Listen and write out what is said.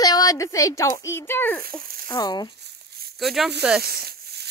I wanted to say don't eat dirt. Oh. Go jump this.